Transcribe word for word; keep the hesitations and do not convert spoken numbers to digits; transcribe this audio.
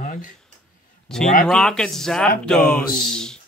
Team Rocket, Rocket Zapdos.